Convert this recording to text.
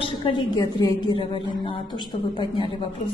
Ваши коллеги отреагировали на то, что вы подняли вопрос?